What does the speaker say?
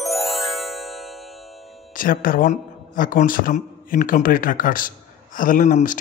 Chapter 1 accounts from incomplete records. அதில் நம்ம.